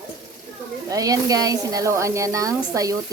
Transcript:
Ayan guys, sinaluan niya ng sayote.